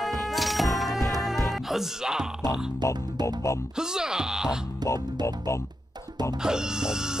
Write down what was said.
Huzzah! Huzzah! Huzzah!